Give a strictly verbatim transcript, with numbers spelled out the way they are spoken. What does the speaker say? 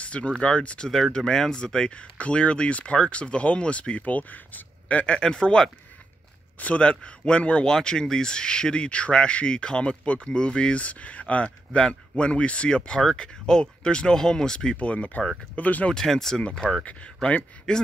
In regards to their demands that they clear these parks of the homeless people. And for what? So that when we're watching these shitty, trashy comic book movies, uh, that when we see a park, oh, there's no homeless people in the park, or there's no tents in the park, right? Isn't